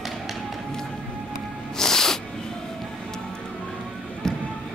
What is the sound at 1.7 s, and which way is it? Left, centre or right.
Music, centre.